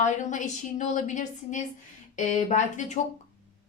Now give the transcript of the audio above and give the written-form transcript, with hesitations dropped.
Ayrılma eşiğinde olabilirsiniz. Belki de çok